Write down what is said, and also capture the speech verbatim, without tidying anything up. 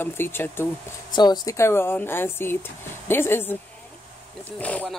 Feature too. So stick around and see it. This is this is the one.